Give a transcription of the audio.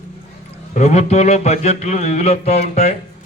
ప్రభుత్వంలో బడ్జెట్లు నిధులు వస్తూ ఉంటాయి.